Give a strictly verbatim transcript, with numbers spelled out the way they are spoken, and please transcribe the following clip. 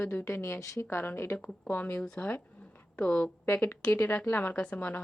দুইটা নিয়ে আসি, কারণ এটা খুব কম ইউজ হয়। তো প্যাকেট কেটে রাখলে আমার কাছে মনে হয়।